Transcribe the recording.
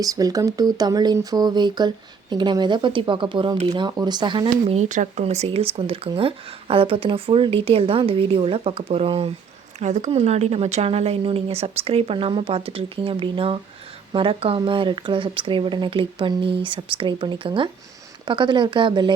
Welcome to Tamil Info Vehicle. இன்றைக்கி நம்ம எதை பற்றி பார்க்க போகிறோம் அப்படின்னா, ஒரு second hand mini tractor ஒன்று சேல்ஸ்க்கு வந்திருக்குங்க. அதை பற்றின ஃபுல் டீட்டெயில் தான் அந்த வீடியோவில் பார்க்க போகிறோம். அதுக்கு முன்னாடி நம்ம சேனலை இன்னும் நீங்கள் சப்ஸ்கிரைப் பண்ணாமல் பார்த்துட்டு இருக்கீங்க அப்படின்னா மறக்காமல் red colour subscribe பட்டனை கிளிக் பண்ணி சப்ஸ்கிரைப் பண்ணிக்கோங்க. பக்கத்தில் இருக்க பெல்